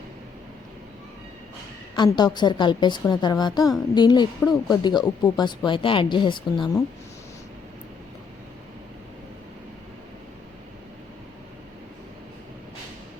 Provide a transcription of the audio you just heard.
అంతా ఒకసారి కలిపేసుకున్న తర్వాత దీనిలో ఇప్పుడు కొద్దిగా ఉప్పు పసుపు అయితే యాడ్ చేసేసుకుందాము.